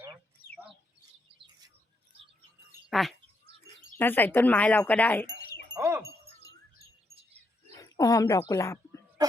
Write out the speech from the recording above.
ไป นั่นใส่ต้นไม้เราก็ได้ หอมดอกกุหลาบ